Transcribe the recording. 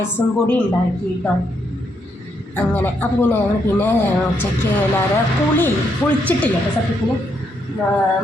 പായസം കൂടി ഉണ്ടാക്കി കേട്ടോ. അങ്ങനെ അപ്പോൾ പിന്നെ ഞങ്ങൾ പിന്നെ ഉച്ചയ്ക്ക് എല്ലാവരും കുളിച്ചിട്ടില്ല കേട്ടോ സത്യത്തിൽ.